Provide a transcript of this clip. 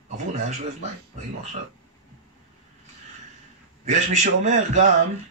רב הונא היה שואב מים, ראינו עכשיו. ויש מי שאומר גם.